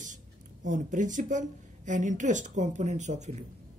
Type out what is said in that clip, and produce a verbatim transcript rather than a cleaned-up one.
On principal and interest components of a loan.